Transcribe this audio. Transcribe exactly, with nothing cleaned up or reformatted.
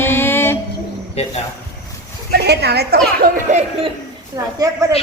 เฮ็ดหยัง มันเฮ็ดอะไรตกลงเลยหลาเจ็บบ่ได้.